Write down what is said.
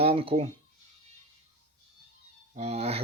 Ранку.